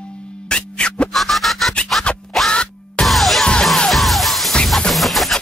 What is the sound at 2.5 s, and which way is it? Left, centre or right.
Music, centre.